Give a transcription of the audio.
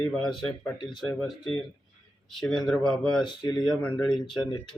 बाळासाहेब पाटील साहेब असतील, शिवेंद्र बाबा असतील, या मंडळींच्या नेतृत्वात.